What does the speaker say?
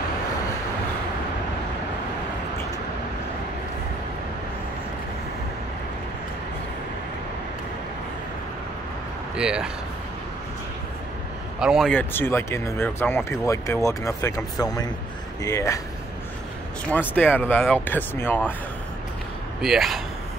Yeah. I don't want to get too, like, in the video because I don't want people, like, they look and they'll think I'm filming. Yeah. Just want to stay out of that. That'll piss me off. But yeah.